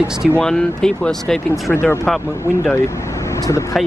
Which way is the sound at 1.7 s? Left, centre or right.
Left.